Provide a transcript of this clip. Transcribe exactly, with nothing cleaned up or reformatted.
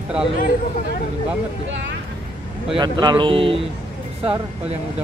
Terlalu ini banget ya. Kalau Nggak yang dulu terlalu lebih besar, kalau yang udah.